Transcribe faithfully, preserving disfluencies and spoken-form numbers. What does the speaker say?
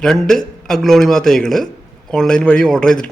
രണ്ട് അഗ്ലോണിമ തൈകൾ ഓൺലൈൻ വഴി ഓർഡർ ചെയ്തിട്ടുണ്ട്.